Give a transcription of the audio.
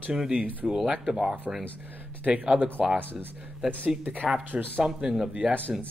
Opportunity through elective offerings to take other classes that seek to capture something of the essence.